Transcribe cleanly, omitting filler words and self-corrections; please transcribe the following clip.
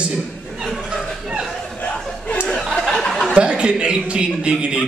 Back in 18 diggity.